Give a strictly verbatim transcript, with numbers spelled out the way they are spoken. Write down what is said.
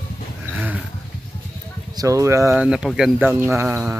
Ah. So, uh, napagandang uh,